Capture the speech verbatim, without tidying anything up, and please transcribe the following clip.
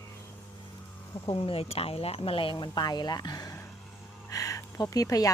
เขาคงเหนื่อยใจและแมลงมันไปแล้ว เพราะพี่พยายาม